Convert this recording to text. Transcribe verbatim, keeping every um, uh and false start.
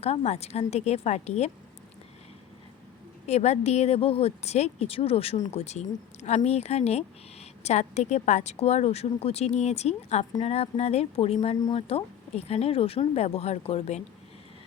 মাঝখান থেকে ফাটিয়ে। এবার দিয়ে দেব হচ্ছে কিছু রসুন কুচি। আমি এখানে চার থেকে পাঁচ কোয়া রসুন কুচি নিয়েছি, আপনারা আপনাদের পরিমাণ মতো এখানে রসুন ব্যবহার করবেন।